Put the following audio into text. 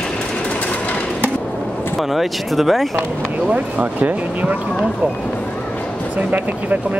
Boa noite, tudo bem? Newark Ok. E o Newark em Hong Kong. O seu embarque aqui vai começar.